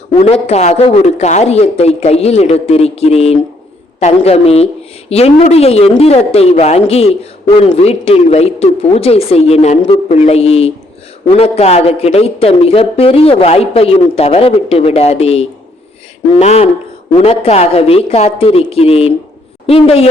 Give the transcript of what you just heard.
உனக்காக ஒரு காரியத்தை கையில் எடுத்திருக்கிறேன். தங்கமே, என்னுடைய எந்திரத்தை வாங்கி உன் வீட்டில் வைத்து பூஜை செய்ய அன்பு பிள்ளையே. உனக்காக கிடைத்த மிகப்பெரிய வாய்ப்பையும் தவறவிட்டு விடாதே. நான் உனக்காகவே காத்திருக்கிறேன். இந்த